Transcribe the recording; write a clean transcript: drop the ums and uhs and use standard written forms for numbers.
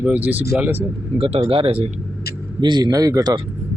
JCB હાલે છે, ગટર ગારે છે, બીજી નવી ગટર.